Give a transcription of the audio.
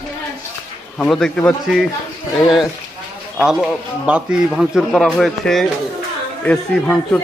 আমরা দেখতে পাচ্ছি আলো বাতি ভাঙচুর করা হয়েছে, এসি ভাঙচুর।